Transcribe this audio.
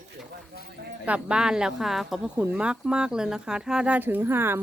กลับบ้านแล้วค่ะ ขอบพระคุณมากๆ เลยนะคะ ถ้าได้ถึง